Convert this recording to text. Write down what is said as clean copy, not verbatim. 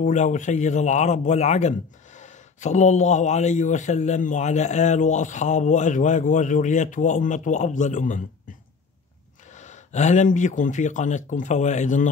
ورسوله سيد العرب والعجم صلى الله عليه وسلم، وعلى آله وأصحابه وأزواجه وذريته وأمته وأفضل الأمم. أهلا بكم في قناتكم فوائد.